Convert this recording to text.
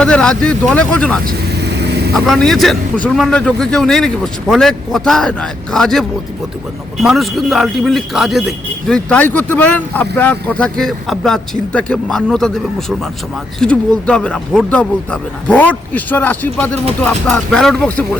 আপনাদের রাজ্যে দলে কজন আছে আপনারা নিয়েছেন? মুসলমানরা যোগ্য কেউ নেই নাকি? ফলে কথায় নয়, কাজে প্রতিপন্ন। মানুষ কিন্তু আলটিমেটলি কাজে দেখবে। যদি তাই করতে পারেন, আপনার কথাকে, আপনার চিন্তাকে মান্যতা দেবে মুসলমান সমাজ। কিছু বলতে হবে না, ভোট দাও বলতে হবে না, ভোট ঈশ্বর আশীর্বাদের মতো আপনার ব্যালট বক্সে পড়ে।